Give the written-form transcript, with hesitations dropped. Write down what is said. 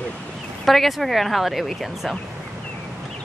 But I guess we're here on holiday weekend, so.